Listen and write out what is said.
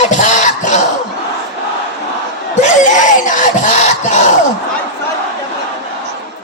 ঢাকা, দিল্লি না ঢাকা।